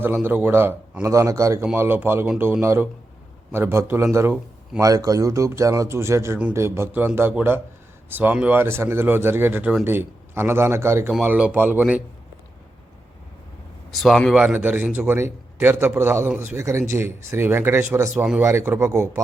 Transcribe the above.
అందరూ కూడా అన్నదాన కార్యక్రమాల్లో పాల్గొంటూ ఉన్నారు. మరి భక్తులందరూ మా యొక్క యూట్యూబ్ ఛానల్ చూసేటటువంటి భక్తులంతా కూడా స్వామివారి సన్నిధిలో జరిగేటటువంటి అన్నదాన కార్యక్రమాలలో పాల్గొని స్వామివారిని దర్శించుకొని తీర్థప్రసాదం స్వీకరించి శ్రీ వెంకటేశ్వర స్వామివారి కృపకు.